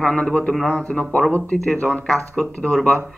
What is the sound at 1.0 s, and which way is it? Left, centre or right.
Speech, left.